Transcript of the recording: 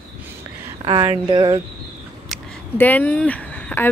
And then I